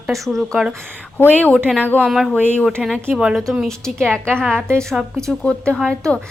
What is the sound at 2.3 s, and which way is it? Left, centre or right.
Speech, left.